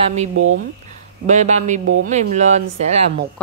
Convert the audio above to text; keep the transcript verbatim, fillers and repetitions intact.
Ba mươi bốn, B ba mươi bốn em lên sẽ là một.